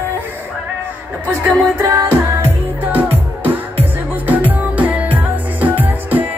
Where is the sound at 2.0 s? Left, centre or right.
Right.